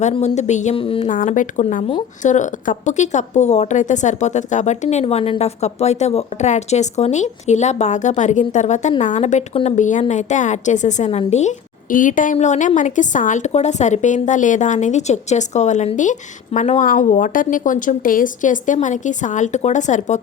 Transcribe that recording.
Hour ముందు బియ్యం నానబెట్టుకున్నాము. So కప్పుకి కప్పు వాటర్ అయితే సరిపోతుంది కాబట్టి నేను 1.5 కప్పు అయితే వాటర్ యాడ్ చేసుకొని ఇలా బాగా మరిగిన తర్వాత నానబెట్టుకున్న బియ్యాన్ని అయితే యాడ్ చేసేసానండి. ఈ టైంలోనే మనకి సాల్ట్ కూడా సరిపోయిందా లేదా అనేది చెక్ చేసుకోవాలండి. మనం ఆ వాటర్ని కొంచెం టేస్ట్ చేస్తే మనకి సాల్ట్ కూడా సరిపోతుంది.